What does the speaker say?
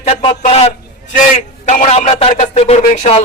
খেদমত করার সেই কামনা আমরা তার কাছ থেকে করবো ইনশাআল্লাহ।